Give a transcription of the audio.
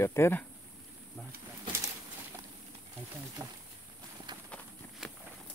Coyotera. Ahí está, ahí está.